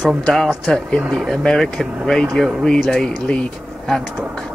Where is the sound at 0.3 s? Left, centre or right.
Centre.